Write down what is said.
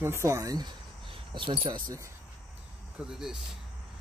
Went flying. That's fantastic. Because of this.